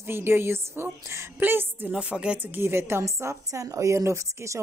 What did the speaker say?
Video useful, please do not forget to give a thumbs up, turn on your notification.